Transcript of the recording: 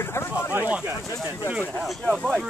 Oh, Mike, you gotta get that thing to the house. Yeah, Mike.